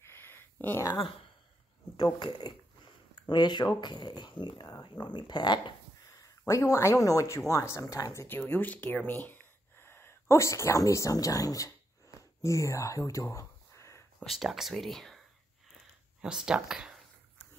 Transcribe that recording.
Yeah. It's okay. It's okay. Yeah, you want me pet? What you want? I don't know what you want sometimes to do. You scare me. Oh, scare me sometimes. Yeah, you do. You're stuck, sweetie. You're stuck.